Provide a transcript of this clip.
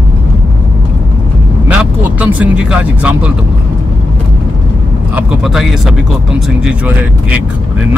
मैं आपको उत्तम सिंह जी का आज एग्जाम्पल दूंगा। आपको पता ही है सभी को, उत्तम सिंह जी जो है एक।